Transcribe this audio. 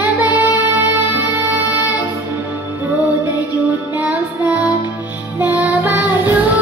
Небес подають нам знак, намалюють.